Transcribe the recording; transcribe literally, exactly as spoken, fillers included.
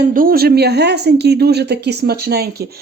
Дуже м'ягесенькі і дуже такі смачненькі.